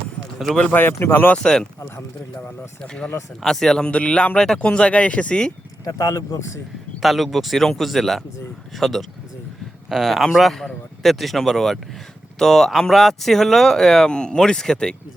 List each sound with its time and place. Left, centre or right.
0.7 s speech: left
1.3 s speech: centre
2.8 s speech: centre
5.8 s a man's voice: left
7.0 s speech: centre